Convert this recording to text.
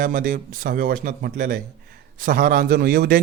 मध्ये सहाव्या वचनात म्हटलेलं आहे, सहा रांजणू. यहुद्यांची.